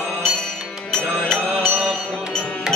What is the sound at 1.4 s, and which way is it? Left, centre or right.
Mantra, left.